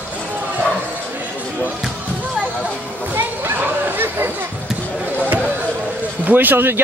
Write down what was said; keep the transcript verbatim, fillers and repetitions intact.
Vous pouvez changer de